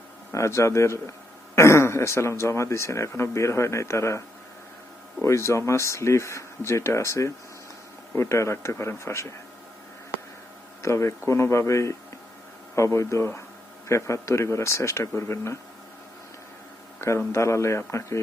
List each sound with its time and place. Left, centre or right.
0.3 s speech: left
5.2 s speech: left
10.8 s speech: left
17.0 s speech: left